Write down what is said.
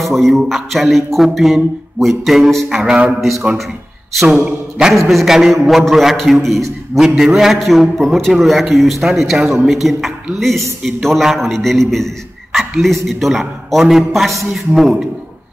For you actually coping with things around this country. So that is basically what RoyalQ is. With the RoyalQ, promoting RoyalQ, you stand a chance of making at least $1 on a daily basis. At least $1 on a passive mode.